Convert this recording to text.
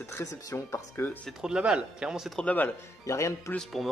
Cette réception parce que c'est trop de la balle, clairement c'est trop de la balle. Il n'y a rien de plus pour me